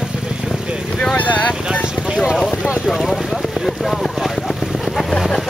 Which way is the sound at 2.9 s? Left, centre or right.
Centre.